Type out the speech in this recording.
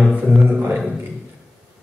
Einzelnen eingeht.